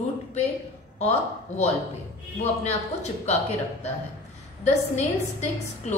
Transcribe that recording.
Root पे और wall पे वो अपने आप को चिपका के रखता है। The snail sticks.